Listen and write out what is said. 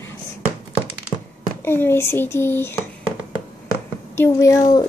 Anyway, sweetie, you will.